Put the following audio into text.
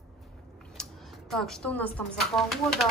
Так, что у нас там за погода?